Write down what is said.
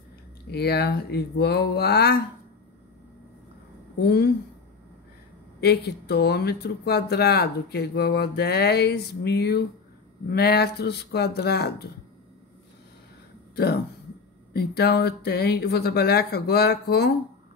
E é igual a 1 hectômetro quadrado, que é igual a 10 mil metros quadrados. Então eu vou trabalhar agora com